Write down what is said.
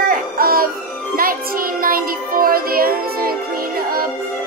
Of 1994, the owners clean up.